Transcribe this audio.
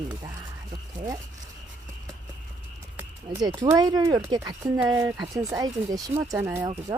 이렇게 이제 두 아이를 이렇게 같은 날 같은 사이즈인데 심었잖아요. 그죠?